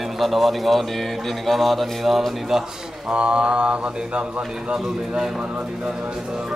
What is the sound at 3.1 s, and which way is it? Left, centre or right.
Mantra, right.